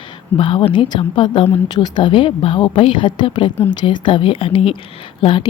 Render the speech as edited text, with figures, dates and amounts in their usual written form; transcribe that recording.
బావని చంపేద్దామని చూస్తావే, బావపై హత్య ప్రయత్నం చేస్తావే అని లాఠీ.